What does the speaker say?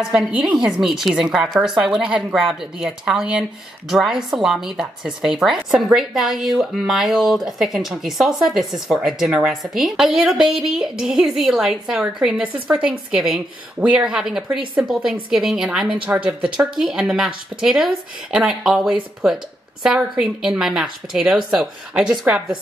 Has been eating his meat, cheese, and crackers, so I went ahead and grabbed the Italian dry salami. That's his favorite. Some Great Value mild, thick and chunky salsa. This is for a dinner recipe. A little baby Daisy light sour cream. This is for Thanksgiving. We are having a pretty simple Thanksgiving, and I'm in charge of the turkey and the mashed potatoes, and I always put sour cream in my mashed potatoes. So I just grabbed the